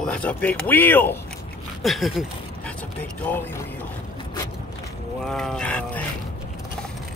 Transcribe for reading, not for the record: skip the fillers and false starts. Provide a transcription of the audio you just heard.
That's a big wheel. That's a big dolly wheel. Wow. That thing.